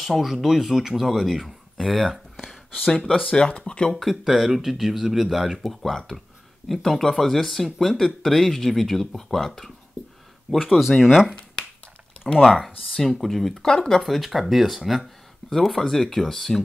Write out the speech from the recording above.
Só os dois últimos algarismos. É, sempre dá certo porque é o critério de divisibilidade por 4. Então, tu vai fazer 53 dividido por 4. Gostosinho, né? Vamos lá, 5 dividido. Claro que dá para fazer de cabeça, né? Mas eu vou fazer aqui, ó, 5.